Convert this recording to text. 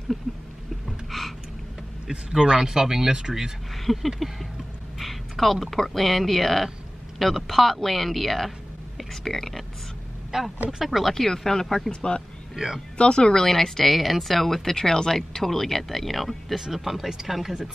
It's go around solving mysteries. It's called the Portlandia, no, the Potlandia experience. Yeah, it looks like we're lucky to have found a parking spot. Yeah. It's also a really nice day, and so with the trails, I totally get that, you know, this is a fun place to come because it's